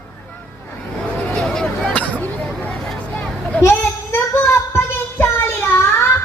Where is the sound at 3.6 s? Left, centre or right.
Left.